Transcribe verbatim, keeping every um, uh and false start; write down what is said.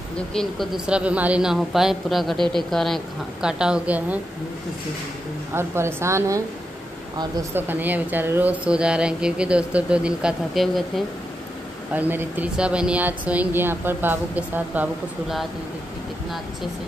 जो कि इनको दूसरा बीमारी ना हो पाए। पूरा गटे वटे कर रहे हैं, काटा हो गया है और परेशान है। और दोस्तों कन्हैया बेचारे रोज़ सो जा रहे हैं क्योंकि दोस्तों दो दिन का थके हुए थे। और मेरी त्रिशा बहनी आज सोएंगी यहाँ पर बाबू के साथ, बाबू को सुला देंगे, देखिए कितना अच्छे से।